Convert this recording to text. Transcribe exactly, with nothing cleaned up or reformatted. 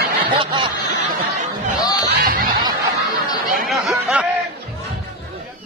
Bener.